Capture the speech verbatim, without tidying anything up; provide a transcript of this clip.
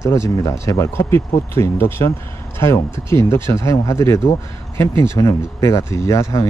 떨어집니다. 제발 커피포트 인덕션 사용, 특히 인덕션 사용하더라도 캠핑 전용 육백 와트 이하 사용.